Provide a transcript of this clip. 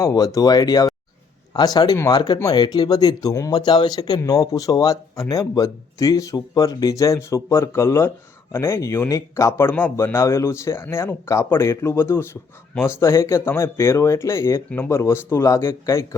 વધુ આઈડિયા આવે. આ સાડી માર્કેટમાં એટલી બધી ધૂમ મચાવે છે કે ન પૂછો વાત. અને બધી super design, super colour અને યુનિક કાપડમાં બનાવેલું છે. અને આનું કાપડ એટલું બધું મસ્ત છે કે તમે પહેરો એટલે એક નંબર વસ્તુ લાગે, કંઈ.